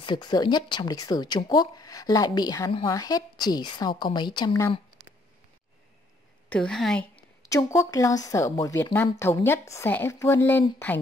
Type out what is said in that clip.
Rực rỡ nhất trong lịch sử Trung Quốc lại bị Hán hóa hết chỉ sau có mấy trăm năm. Thứ hai, Trung Quốc lo sợ một Việt Nam thống nhất sẽ vươn lên thành.